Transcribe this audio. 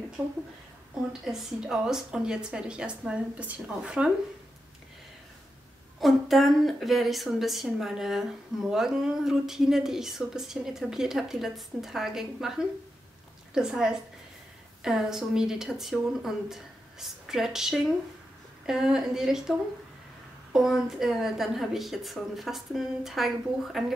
Getrunken und es sieht aus. Und jetzt werde ich erstmal ein bisschen aufräumen. Und dann werde ich so ein bisschen meine Morgenroutine, die ich so ein bisschen etabliert habe, die letzten Tage machen. Das heißt, so Meditation und Stretching in die Richtung. Und dann habe ich jetzt so ein Fastentagebuch angefangen.